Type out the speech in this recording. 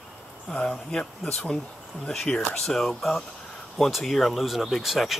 Yep, this one from this year. So about once a year I'm losing a big section.